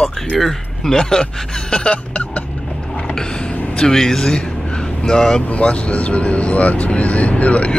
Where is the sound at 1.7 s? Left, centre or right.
Left.